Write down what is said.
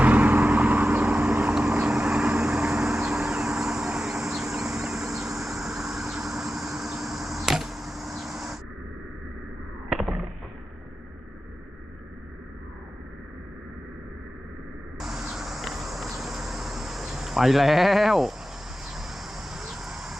ไปแล้ว